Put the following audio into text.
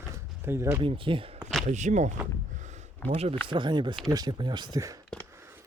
Tej drabinki. Tutaj zimą może być trochę niebezpiecznie, ponieważ z tych